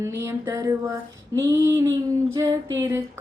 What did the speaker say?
புண்ணியம் தருவாய் நீ நெஞ்ச.